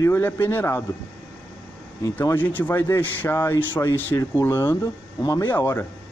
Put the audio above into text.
Ele é peneirado. Então a gente vai deixar isso aí circulando uma meia hora.